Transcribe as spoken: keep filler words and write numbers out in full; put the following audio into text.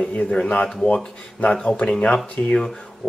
Either not walk, not opening up to you.